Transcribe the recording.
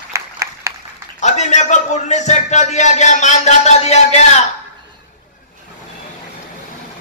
अभी मेरे को पूर्णी सेक्टर दिया गया, मानधाता दिया गया।